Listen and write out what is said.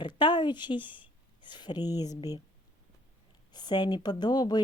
Вертаючись з фрізбі. Семі подобається.